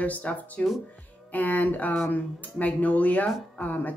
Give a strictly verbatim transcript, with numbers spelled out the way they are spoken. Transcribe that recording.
Stuff too, and um, Magnolia um, at